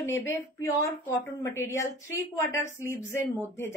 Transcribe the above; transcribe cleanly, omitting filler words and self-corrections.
নেবে pure cotton material, 3/4 sleeves এর মধ্যে।